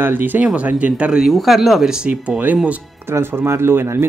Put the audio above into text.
Al diseño, vamos a intentar redibujarlo, a ver si podemos transformarlo en al menos.